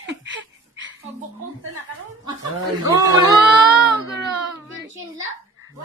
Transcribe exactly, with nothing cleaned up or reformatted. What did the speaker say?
Mabukog ta na karon. Oh, grabe. Tension lang.